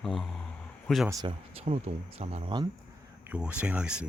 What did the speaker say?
홀 잡았어요. 천호동 4만원. 요거 수행하겠습니다.